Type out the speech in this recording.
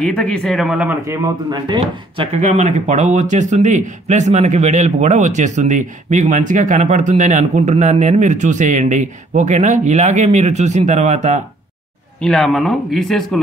గీత గీసేయడం వల్ల మనకి ఏమవుతుందంటే చక్కగా మనకి పొడవు వచ్చేస్తుంది, ప్లస్ మనకి వెడల్పు కూడా వచ్చేస్తుంది. మీకు మంచిగా కనపడుతుందని అనుకుంటున్నాను నేను, మీరు చూసేయండి. ఓకేనా? ఇలాగే మీరు చూసిన తర్వాత ఇలా మనం గీసేసుకున్న.